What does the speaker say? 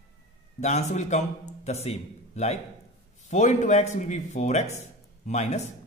The answer will come the same, like 4 into x will be 4x minus